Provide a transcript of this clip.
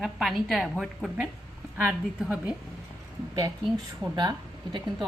পানিটা অ্যাভয়েড করবেন। আর দিতে হবে বেকিং সোডা, এটা কিন্তু।